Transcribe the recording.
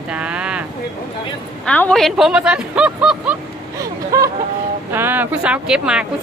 จ้า เอาบ่เห็นผมมาสั่น ผู้สาวเก็บหมากผู้